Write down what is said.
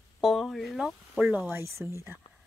볼록 올라와 있습니다.